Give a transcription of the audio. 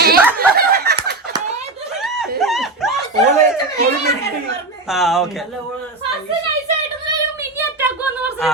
ഓള് നിർത്തി. ആ, ഓക്കെ.